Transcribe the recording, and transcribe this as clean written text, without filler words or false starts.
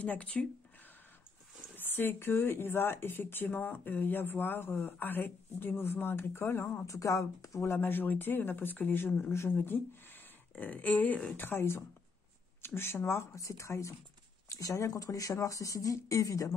Inactu, c'est qu'il va effectivement y avoir arrêt du mouvement agricole, hein, en tout cas pour la majorité, d'après ce que le jeu me dit, et trahison. Le chat noir, c'est trahison. J'ai rien contre les chats noirs, ceci dit, évidemment.